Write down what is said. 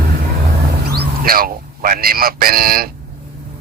แล้วบัดนี้มาเป็น